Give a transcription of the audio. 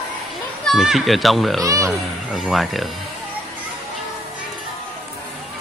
Mình thích ở trong thì ở và ở ngoài thì ở.